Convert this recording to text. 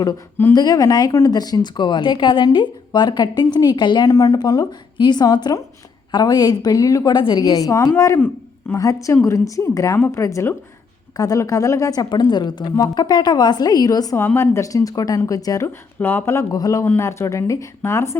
ముందుగా వినాయకుడిని దర్శించుకోవాలి. అంతేకాదండి, వారు కట్టించిన ఈ కళ్యాణ మండపంలో ఈ సంవత్సరం 65 పెళ్లిళ్ళు కూడా జరిగాయి. స్వామివారి మహత్యం గురించి గ్రామ ప్రజలు కథలు కథలుగా చెప్పడం జరుగుతుంది. మొక్కపేట వాసులే ఈరోజు స్వామివారిని దర్శించుకోవడానికి వచ్చారు. లోపల గుహలో ఉన్నారు చూడండి.